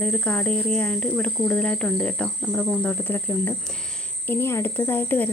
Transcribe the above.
ഒരു കാട് ഏരിയ ആയതുകൊണ്ട് ഇവിടെ കൂടുതലായിട്ടുണ്ട് കേട്ടോ, നമ്മുടെ പൂന്തോട്ടത്തിലൊക്കെ ഉണ്ട്. ഇനി അടുത്തതായിട്ട് വരുന്നത്.